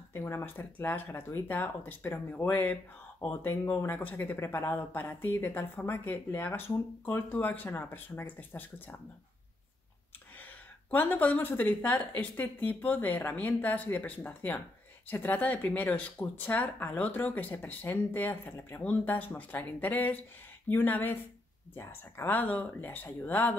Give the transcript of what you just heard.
Tengo una masterclass gratuita, o te espero en mi web, o tengo una cosa que te he preparado para ti, de tal forma que le hagas un call to action a la persona que te está escuchando. ¿Cuándo podemos utilizar este tipo de herramientas y de presentación? Se trata de primero escuchar al otro, que se presente, hacerle preguntas, mostrar interés y una vez ya has acabado, le has ayudado.